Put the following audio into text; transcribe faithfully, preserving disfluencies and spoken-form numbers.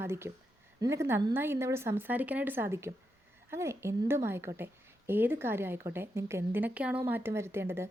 സാധിക്കും. നിനക്ക് നന്നായി ഇന്നിവിടെ സംസാരിക്കാനായിട്ട് സാധിക്കും. അങ്ങനെ എന്തുമായിക്കോട്ടെ, ഏത് കാര്യമായിക്കോട്ടെ, നിങ്ങൾക്ക് എന്തിനൊക്കെയാണോ മാറ്റം വരുത്തേണ്ടത്.